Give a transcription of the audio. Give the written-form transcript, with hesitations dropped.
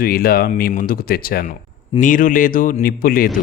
ఇలా మీ ముందుకు తెచ్చాను. నీరు లేదు, నిప్పు లేదు.